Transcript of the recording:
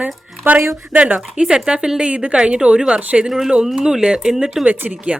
പറയൂ. ഇതുണ്ടോ ഈ സെറ്റാഫിലിന്റെ ഇത് കഴിഞ്ഞിട്ട് ഒരു വർഷം ഇതിനുള്ളിൽ ഒന്നുമില്ല, എന്നിട്ടും വെച്ചിരിക്കുക.